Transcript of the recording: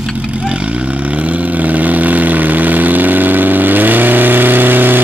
(no speech)